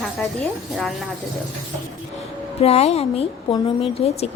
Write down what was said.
ঢাকা দিয়ে রান্না হতে দেবো। প্রায় আমি 15 মিনিট ধরে চিকেন।